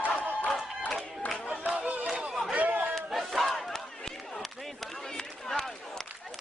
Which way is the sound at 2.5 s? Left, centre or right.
Right.